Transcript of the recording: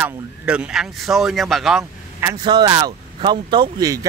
Đừng ăn xôi nha bà con, ăn xôi vào không tốt gì cho.